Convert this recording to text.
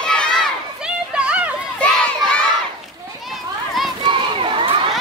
Save the earth!